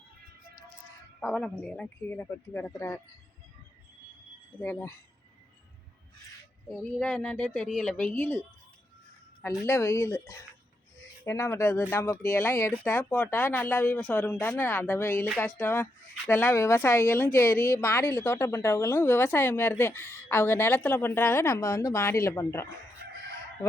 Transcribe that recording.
பவளமல்லியெல்லாம் கீழே கொட்டி கிடக்குறாங்க. இதெல்லாம் தெரியுதா என்னன்றே தெரியலை. வெயில், நல்ல வெயில். என்ன பண்ணுறது? நம்ம இப்படியெல்லாம் எடுத்தால் போட்டால் நல்லா விவசாயம் வரும் தானே. அந்த வெயில் கஷ்டம். இதெல்லாம் விவசாயிகளும் சரி, மாடியில் தோட்டம் பண்ணுறவங்களும் விவசாயம் மாதிரி தான். அவங்க நிலத்துல பண்ணுறாங்க, நம்ம வந்து மாடியில் பண்ணுறோம்.